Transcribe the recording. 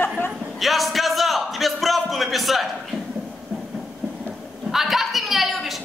Я ж сказал, тебе справку написать. А как ты меня любишь?